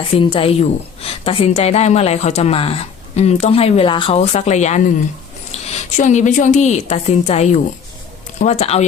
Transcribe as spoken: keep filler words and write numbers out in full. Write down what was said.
ดสินใจอยู่ ตัดสินใจได้เมื่อไหร่เขาจะมา อืม ต้องให้เวลาเขาสักระยะหนึ่ง ช่วงนี้เป็นช่วงที่ตัดสินใจอยู่ ว่าจะเอา